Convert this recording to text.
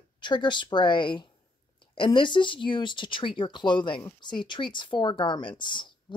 Trigger spray. And this is used to treat your clothing. See, treats 4 garments.